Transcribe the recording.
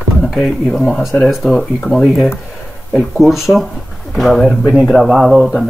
Okay, y vamos a hacer esto. Y como dije, el curso que va a venir grabado también.